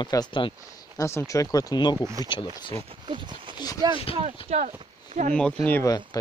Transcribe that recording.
Как стане. Аз съм човек, който много обича да псува. Като Кристиян Млъкни, бе.